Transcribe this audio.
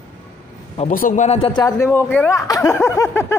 Mabusog man ang chat-chat nimo, okay ra.